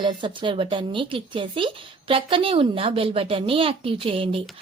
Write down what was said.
Subscribe బటన్ని click చేసి ప్రక్కనే ఉన్న బెల్ బటన్ని యాక్టివ్ చేయండి.